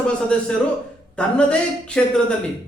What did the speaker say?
ಸದಸ್ಯರು ತನ್ನದೇ ಕ್ಷೇತ್ರದಲ್ಲಿ.